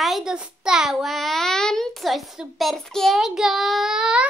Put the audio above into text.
Dostałam coś superskiego.